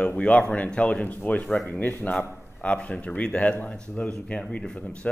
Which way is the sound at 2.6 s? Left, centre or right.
Left.